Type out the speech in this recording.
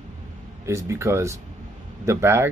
is because the bag.